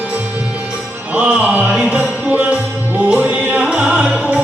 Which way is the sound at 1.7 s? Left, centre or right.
Centre.